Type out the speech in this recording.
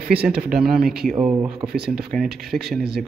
Coefficient of dynamic or coefficient of kinetic friction is